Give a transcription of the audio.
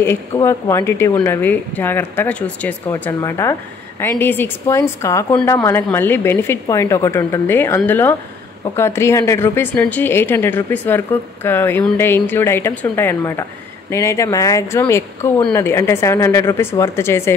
ఎక్కువ క్వాంటిటీ ఉన్నవి జాగ్రత్తగా చూస్ చేసుకోవచ్చు అనమాట. అండ్ ఈ 6 పాయింట్స్ కాకుండా మనకు మళ్ళీ బెనిఫిట్ పాయింట్ ఒకటి ఉంటుంది. అందులో ఒక 300 రూపీస్ నుంచి 800 రూపీస్ వరకు ఉండే ఇంక్లూడ్ ఐటమ్స్ ఉంటాయన్నమాట. నేనైతే మ్యాక్సిమం ఎక్కువ ఉన్నది అంటే 700 రూపీస్ వర్త్ చేసే.